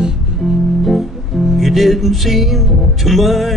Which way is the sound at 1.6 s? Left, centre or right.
Centre.